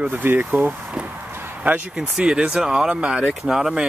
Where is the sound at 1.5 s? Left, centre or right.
Right.